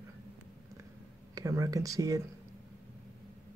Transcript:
Camera can see it.